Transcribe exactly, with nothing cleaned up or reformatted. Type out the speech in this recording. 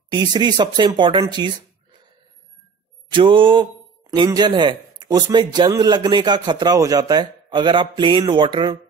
तीसरी सबसे इंपॉर्टेंट चीज, जो इंजन है उसमें जंग लगने का खतरा हो जाता है अगर आप प्लेन वाटर।